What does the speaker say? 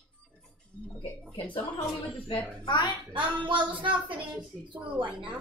Okay, can someone help me with this bed? Well, it's not fitting through right now.